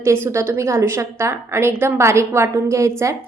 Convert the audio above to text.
ते सुद्धा तुम्ही घालू शकता आणि एकदम बारीक वाटून घ्यायचं आहे.